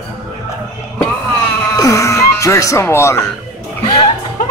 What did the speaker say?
Drink some water.